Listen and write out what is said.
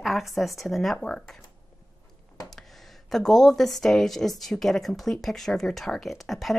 Access to the network. The goal of this stage is to get a complete picture of your target. A